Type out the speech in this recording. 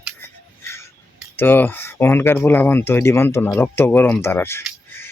তো ওখানকার পোলাপান তো এটি মানতো না, রক্ত গরম তারার।